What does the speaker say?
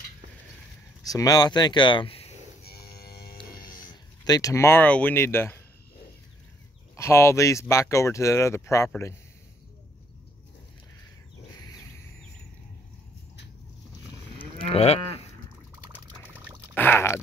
So Mel, I think tomorrow we need to haul these back over to that other property. Well,